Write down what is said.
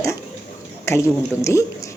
కలిగి ఉంటుంది.